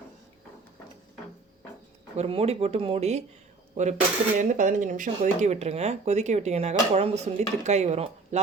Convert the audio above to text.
ஒரு மூடி போட்டு மூடி ஒரு 10லேருந்து 15 நிமிஷம் கொதிக்க விட்டுருங்க. கொதிக்க விட்டிங்கனாக்கா குழம்பு சுண்டி திக்காகி வரும்.